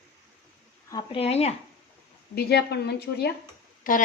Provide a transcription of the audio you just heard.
આપણે અહીંયા બીજા પણ મંચુરિયા.